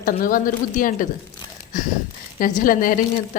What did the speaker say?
പെട്ടെന്ന് വന്നൊരു ബുദ്ധിയാണിത്. ഞാൻ ചില നേരം ഇങ്ങനത്തെ.